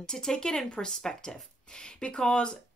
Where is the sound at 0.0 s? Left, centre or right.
Centre.